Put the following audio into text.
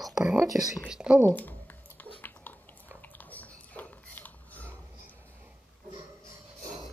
Поймать и съесть, да, Лол?